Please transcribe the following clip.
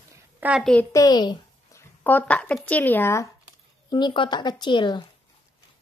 KDT, kotak kecil ya. Ini kotak kecil.